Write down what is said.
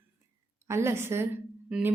ಅಲ್ಲ ಸರ್. ನಿಮ್ಮ.